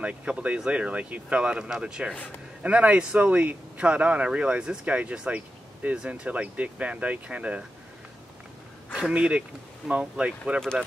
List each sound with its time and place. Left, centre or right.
0.0 s speech: centre
8.9 s speech: centre